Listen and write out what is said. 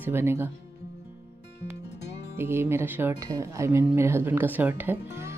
से बनेगा। देखिए ये मेरा शर्ट है, I mean मेरे हस्बैंड का शर्ट है।